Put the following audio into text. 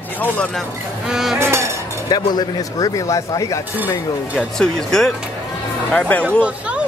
Hold up now. That boy living his Caribbean lifestyle. He got 2 mangoes. You got 2. You good? All right, bet. We'll.